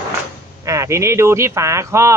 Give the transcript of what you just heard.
ทีนี้ดูที่ฝาครอบ